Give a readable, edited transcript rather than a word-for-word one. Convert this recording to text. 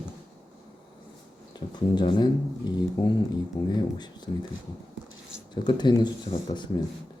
자, 분자는 2020의 50승이 되고, 자, 끝에 있는 숫자 갖다 쓰면.